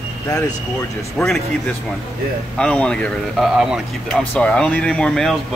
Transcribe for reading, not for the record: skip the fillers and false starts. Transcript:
That is gorgeous. We're gonna keep this one. Yeah. I don't want to get rid of it. I want to keep it. I'm sorry. I don't need any more males, but.